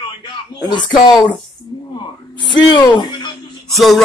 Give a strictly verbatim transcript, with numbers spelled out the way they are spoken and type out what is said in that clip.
And it's called Feel So Right.